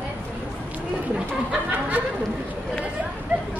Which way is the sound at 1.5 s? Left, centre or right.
Centre.